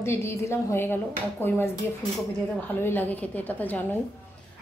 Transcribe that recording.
দিয়ে দিয়ে দিলাম, হয়ে গেল। আর কই মাছ দিয়ে ফুলকপি দিয়ে তো ভালোই লাগে খেতে, এটা তো জানোই।